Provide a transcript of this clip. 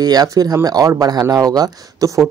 या फिर हमें और बढ़ाना होगा तो फोटो।